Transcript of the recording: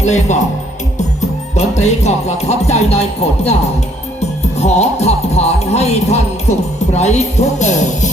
เพลงบอก ดนตรีก็ประทับใจในผลงาน ขอขับขานให้ท่านสุขไร้ทุกข์เอ่ย